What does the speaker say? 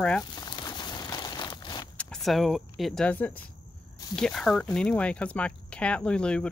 Wrap so it doesn't get hurt in any way, because my cat Lulu would